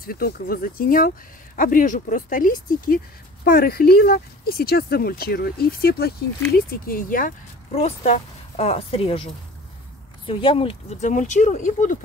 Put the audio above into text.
Цветок его затенял. Обрежу просто листики, порыхлила и сейчас замульчирую. И все плохенькие листики я просто срежу. Все, я вот замульчирую и буду.